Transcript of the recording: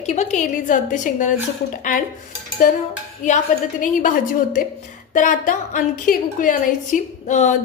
किंवा केली जाते शेंगदाण्याचं कूट ॲड. तर या पद्धतीने ही भाजी होते. तर आता आणखी एक उकळी आणायची.